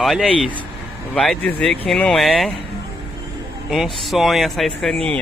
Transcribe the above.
Olha isso. Vai dizer que não é um sonho essa Scania.